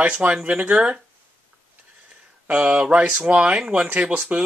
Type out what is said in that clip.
Rice wine vinegar, rice wine, 1 tablespoon.